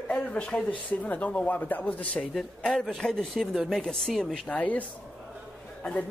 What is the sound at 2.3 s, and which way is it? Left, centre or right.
A man's voice, centre.